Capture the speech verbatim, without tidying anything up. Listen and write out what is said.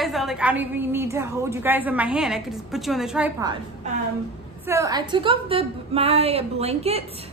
Like, I don't even need to hold you guys in my hand. I could just put you on the tripod. Um, so I took off the my blanket.